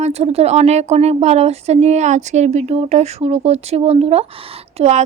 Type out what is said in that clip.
ছোটদের অনেক অনেক ভালোবাসা নিয়ে আজকের ভিডিওটা শুরু করছি বন্ধুরা। তো।